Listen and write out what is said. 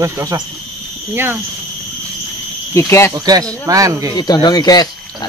Wes gak usah. Iya. Iki guys. Oh guys, man iki. Iki dondonge guys.